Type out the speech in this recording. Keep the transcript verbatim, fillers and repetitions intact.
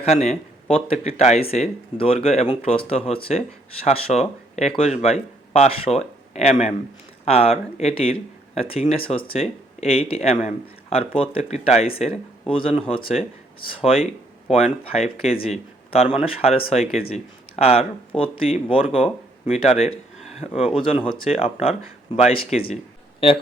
এখানে প্রত্যেকটি টাইলসের দৈর্ঘ্য এবং প্রস্থ হচ্ছে সাতশো একুশ বাই পাঁচশো এমএম, আর এটির থিকনেস হচ্ছে এইট এমএম, আর প্রত্যেকটি টাইলসের ওজন হচ্ছে ছয় point five KG, তার মানে সাড়ে ছয় কেজি। আর প্রতি বর্গ মিটারের ওজন হচ্ছে আপনার বাইশ কেজি।